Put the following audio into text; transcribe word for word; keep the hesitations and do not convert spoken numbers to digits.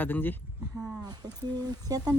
ધનજી? હા, પછી ચેતન.